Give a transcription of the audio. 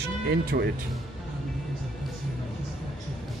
Into it.